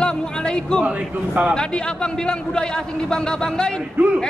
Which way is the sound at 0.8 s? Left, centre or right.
Centre.